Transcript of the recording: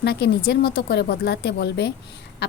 আপনাকে নিজের মতো করে বদলাতে বলবে।